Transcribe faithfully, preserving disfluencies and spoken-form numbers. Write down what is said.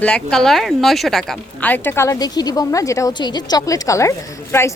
Black colour নয়শো টাকা। আরেকটা কালার দেখিয়ে দিব আমরা, যেটা হচ্ছে এই যে chocolate colour, price.